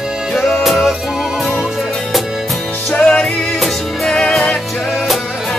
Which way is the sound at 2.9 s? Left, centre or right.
Left.